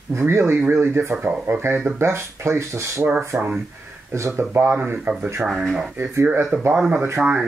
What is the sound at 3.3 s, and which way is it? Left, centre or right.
Speech, right.